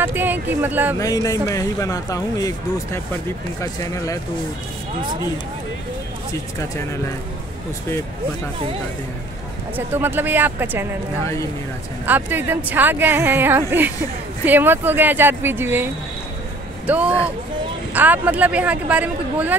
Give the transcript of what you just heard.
बनाते हैं कि मतलब? नहीं, मैं ही बनाता हूँ। एक दोस्त है प्रदीप, उनका चैनल है, तो दूसरी चीज़ का चैनल है, उस पर बताते हैं। अच्छा, तो मतलब ये आपका चैनल है? हाँ, ये मेरा चैनल। आप तो एकदम छा गए हैं यहाँ पे, फेमस हो गए HRPG में। तो आप मतलब यहाँ के बारे में कुछ बोलना